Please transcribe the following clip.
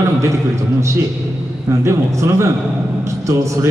からも出てくると思うし、でもその分きっとそれ。